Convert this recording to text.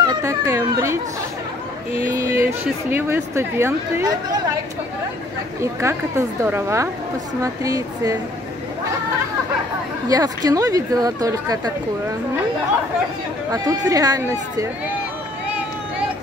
Это Кембридж и счастливые студенты. И как это здорово! Посмотрите. Я в кино видела только такое, ну, а тут в реальности.